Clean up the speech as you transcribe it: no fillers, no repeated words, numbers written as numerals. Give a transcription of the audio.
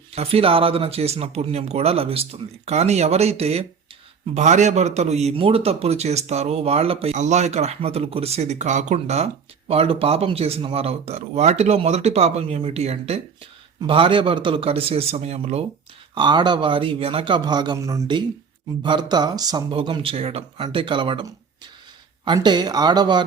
నఫీల్ ఆరాధన చేసిన పుణ్యం కూడా లభిస్తుంది. కానీ ఎవరైతే భార్యాభర్తలు ఈ మూడు తప్పులు చేస్తారో వాళ్లపై అల్లాహ్ యొక్క రహ్మతులు కురిసేది కాకుండా వాళ్ళు పాపం చేసిన వారు అవుతారు. వాటిలో మొదటి పాపం ఏమిటి అంటే, భార్యాభర్తలు కలిసే సమయంలో ఆడవారి వెనక భాగం నుండి భర్త సంభోగం చేయడం, అంటే కలవడం. అంటే ఆడవారి